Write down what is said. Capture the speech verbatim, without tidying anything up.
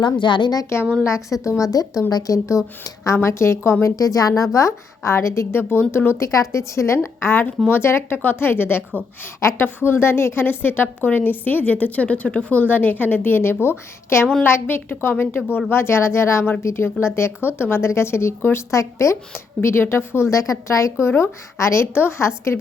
জানি না কেমন লাগছে তোমাদের, তোমরা কিন্তু আমাকে কমেন্টে জানাবা। আর এদিক দিয়ে বোন তো লতি কাটতেছিলেন। আর মজার একটা কথা, এই যে দেখো একটা ফুলদানি এখানে সেট আপ করে নিছি, যেহেতু ছোট ছোট ফুলদানি এখানে দিয়ে নেব। কেমন লাগবে একটু কমেন্টে বলবা। যারা যারা আমার ভিডিওগুলো দেখো তোমাদের কাছে রিকোয়েস্ট থাকবে ভিডিওটা ফুল দেখার ট্রাই করো। আর এই তো আজকের।